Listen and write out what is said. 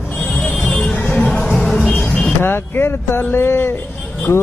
ঢাকের তালে।